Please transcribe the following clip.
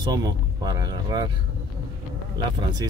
Somo para agarrar la Francisco.